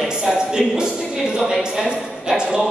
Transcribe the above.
Make sense. Linguistically, it doesn't make sense, let alone